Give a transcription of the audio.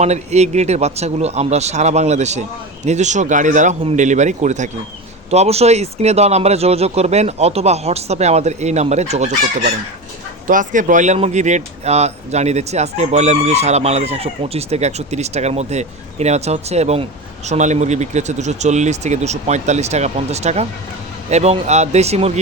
মানের এ গ্রেডের বাচ্চাগুলো আমরা সারা বাংলাদেশে নিজস্ব গাড়ি দ্বারা হোম ডেলিভারি করে থাকি। তো অবশ্যই স্ক্রিনে দেওয়া নাম্বারে যোগাযোগ করবেন অথবা হোয়াটসঅ্যাপে আমাদের এই নাম্বারে যোগাযোগ করতে পারেন। তো আজকে ব্রয়লার মুরগির রেট জানিয়ে দিচ্ছি। আজকে ব্রয়লার মুরগি সারা বাংলাদেশে 125 থেকে 130 টাকার মধ্যে কেনা বেচা হচ্ছে এবং সোনালী মুরগি বিক্রি হচ্ছে 240 থেকে 245 টাকা 50 টাকা এবং দেশি মুরগি।